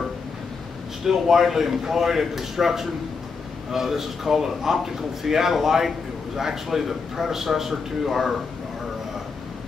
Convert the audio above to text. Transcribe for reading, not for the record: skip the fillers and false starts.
Still widely employed in construction. This is called an optical theodolite. It was actually the predecessor to our